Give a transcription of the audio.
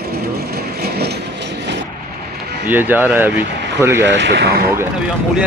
ये जा रहा है, अभी खुल गया है, इसका काम हो गया। अभी हम मूलियाँ।